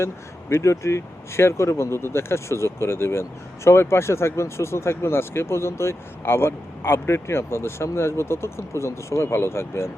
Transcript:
ভিডিওটি শেয়ার করে বন্ধুদের দেখার সুযোগ করে দেবেন। সবাই পাশে থাকবেন, সুস্থ থাকবেন। আজকে পর্যন্তই, আবার আপডেট নিয়ে আপনাদের সামনে আসবো। ততক্ষণ পর্যন্ত সবাই ভালো থাকবেন।